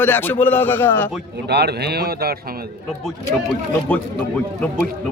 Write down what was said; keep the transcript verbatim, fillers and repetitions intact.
একশো বলে দাও কাকা। ডাড় ভেঙেও তার সামনে। নব্বই নব্বই নব্বই নব্বই নব্বই।